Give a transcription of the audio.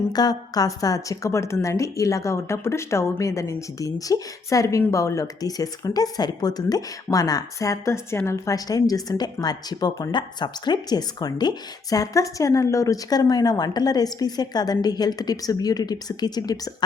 ఇంకా కాస్త చిక్కబడుతుందండి. ఇలాగా ఉన్నప్పుడు స్టవ్ మీద నుంచి దించి సర్వింగ్ బౌల్లోకి తీసేసుకుంటే సరిపోతుంది. మన శారదాస్ channel first time చూస్తుంటే మర్చిపోకుండా సబ్స్క్రైబ్ చేసుకోండి. శారదాస్ ఛానల్లో రుచికరమైన వంటల రెసిపీసే కాదండి, health tips, beauty tips, kitchen tips.